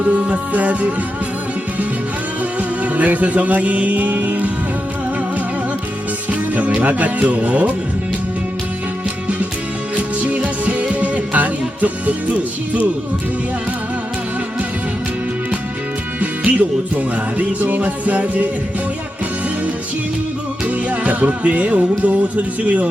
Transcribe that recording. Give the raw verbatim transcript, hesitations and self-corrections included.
마사지. 여기서 정강이, 정강이 바깥쪽, 안쪽도 툭툭, 뒤로 종아리도 마사지. 자, 무릎 뒤에 오금도 쳐주시고요.